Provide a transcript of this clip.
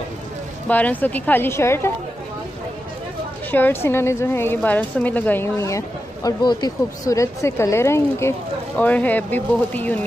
1200 की खाली शर्ट है। शर्ट्स इन्होंने जो है ये 1200 में लगाई हुई हैं और बहुत ही खूबसूरत से कलर हैं इनके और है भी बहुत ही यूनिक।